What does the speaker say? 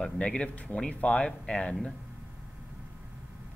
Of negative 25n.